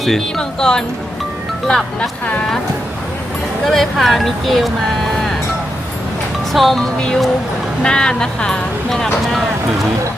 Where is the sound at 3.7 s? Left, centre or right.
Centre.